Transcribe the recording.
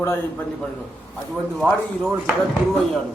కూడా ఇబ్బంది పడడు. అటువంటి వాడు ఈ రోజు జగద్గురువు అయ్యాడు.